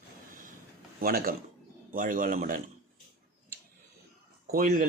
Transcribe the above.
வணக்கம், வாழ்க வளமுடன். கோயில்கள்.